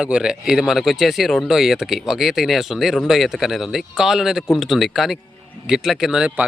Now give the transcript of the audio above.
గొర్రె ఇది మనకు వచ్చేసి రెండో ఈతకి, ఒక ఈత తినేస్తుంది, రెండో ఈతకి అనేది ఉంది. కాలు అనేది కుంటుతుంది, కానీ గిట్ల కింద అనేది.